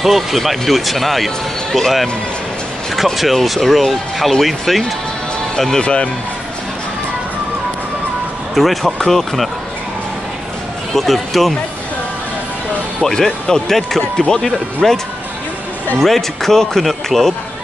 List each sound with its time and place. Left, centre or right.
0.0 s speech: centre
3.2 s speech: centre
5.8 s speech: left
8.5 s speech: centre
11.0 s speech: centre
13.0 s speech: centre
16.0 s speech: centre